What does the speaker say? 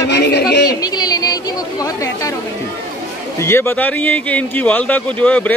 अम्मी के लिए लेने आई थी, वो बहुत बेहतर हो गई। तो ये बता रही हैं कि इनकी वालदा को जो है।